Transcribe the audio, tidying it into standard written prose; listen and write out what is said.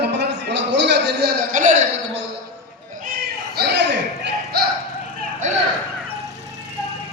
நம்ம தானே செய்யணும். உனக்கு ஒழுங்கா தெரியாது, கண்ணாடி எடுத்து முதல்ல. என்னது? என்ன?